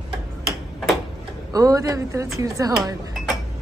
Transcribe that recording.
ओ, त्यहाँभित्र छिर्छ।